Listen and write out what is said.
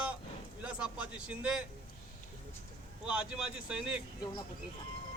विलास आप्पाजी शिंदे व आजी माजी सैनिक.